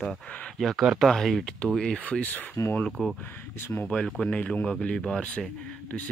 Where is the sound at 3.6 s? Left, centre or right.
Left.